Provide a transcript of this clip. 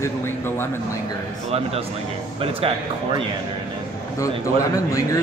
The lemon lingers. The lemon does linger, but it's got coriander in it. The lemon lingers.